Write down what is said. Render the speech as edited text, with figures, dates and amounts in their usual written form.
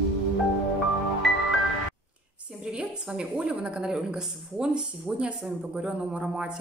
Всем привет, с вами Оля, вы на канале Ольга Сифон. Сегодня я с вами поговорю о новом аромате.